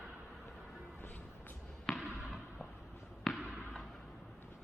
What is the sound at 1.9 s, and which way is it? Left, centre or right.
Basketball bounce, centre.